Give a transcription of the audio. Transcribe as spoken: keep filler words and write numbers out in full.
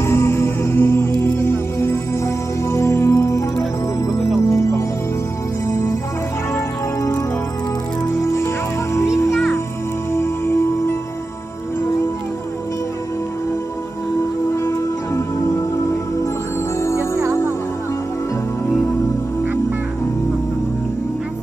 (no speech)